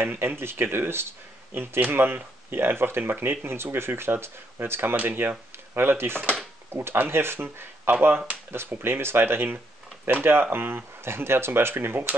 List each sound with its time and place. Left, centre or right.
0.0 s speech: right
11.0 s speech: right